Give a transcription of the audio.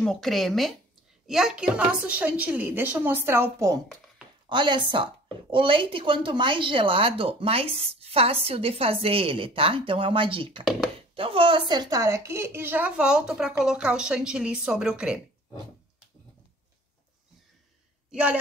O creme. E aqui o nosso chantilly, deixa eu mostrar o ponto. Olha só, o leite quanto mais gelado, mais fácil de fazer ele, tá? Então, é uma dica. Então, vou acertar aqui e já volto pra colocar o chantilly sobre o creme. E olha